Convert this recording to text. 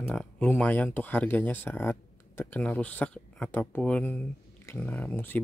Karena lumayan untuk harganya saat terkena rusak ataupun kena musibah.